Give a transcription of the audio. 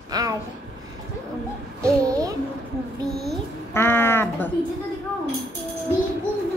R A B. Ab.